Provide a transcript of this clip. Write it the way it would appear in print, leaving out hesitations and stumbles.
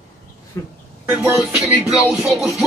Words, semi blows, vocals.